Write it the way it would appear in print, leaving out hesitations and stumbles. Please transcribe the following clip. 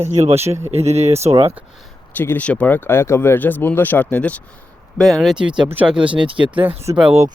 Yılbaşı hediyesi olarak çekiliş yaparak ayakkabı vereceğiz. Bunda şart nedir? Beğen, retweet yap, 3 arkadaşını etiketle. Superwalk.